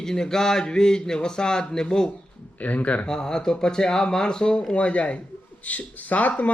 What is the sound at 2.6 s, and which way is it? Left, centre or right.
Speech, left.